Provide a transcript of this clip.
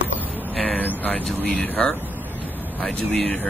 And I deleted her. I deleted her.